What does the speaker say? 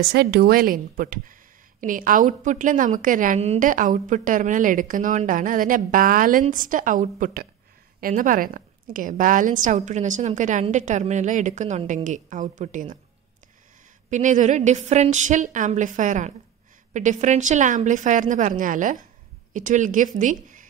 A dual input. ഇനി ഔട്ട്പുട്ടിൽ നമുക്ക് രണ്ട് ഔട്ട്പുട്ട് ടെർമിനൽ എടുക്കുന്നതുകൊണ്ടാണ് അതിനെ ബാലൻസ്ഡ് ഔട്ട്പുട്ട് എന്ന് പറയുന്നത്. Okay, balanced output എന്ന് വെച്ചാൽ നമുക്ക് രണ്ട് ടെർമിനൽ എടുക്കുന്നുണ്ടെങ്കിൽ ഔട്ട്പുട്ടിൽ നിന്ന്. പിന്നെ ഇതൊരു ഡിഫറൻഷ്യൽ ആംപ്ലിഫയർ ആണ്. ഇപ്പോൾ ഡിഫറൻഷ്യൽ ആംപ്ലിഫയർ എന്ന് പറഞ്ഞാൽ it will give the